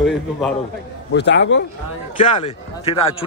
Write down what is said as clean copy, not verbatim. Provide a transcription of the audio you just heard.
عید مبارک۔ مشتاق، کیا حال ہے؟ ٹھیک ٹھاک؟